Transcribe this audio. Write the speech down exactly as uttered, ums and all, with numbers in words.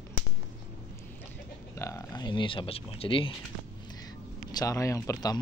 Nah, ini sahabat semua. Jadi cara yang pertama.